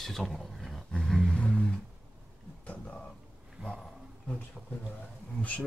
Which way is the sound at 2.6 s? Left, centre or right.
Left.